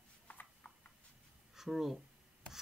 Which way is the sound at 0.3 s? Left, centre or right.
Left.